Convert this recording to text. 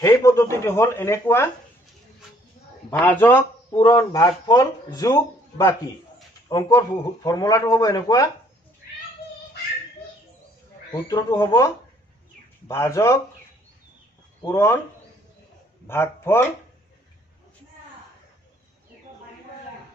সেই পদ্ধতিটো হ'ল এনেকুৱা: ভাজক পূৰণ ভাগফল যোগ বাকী। অংকৰ ফৰ্মুলাটো হ'ব এনেকুৱা, সূত্ৰটো হ'ব ভাজক পূৰণ ভাগফল।